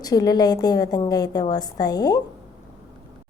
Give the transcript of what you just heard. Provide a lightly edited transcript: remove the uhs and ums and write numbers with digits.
చిల్లులు అయితే ఈ విధంగా అయితే వస్తాయి.